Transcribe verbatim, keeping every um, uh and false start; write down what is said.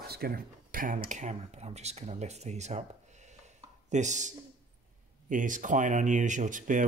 I was going to pan the camera, but I'm just going to lift these up. This is quite unusual to be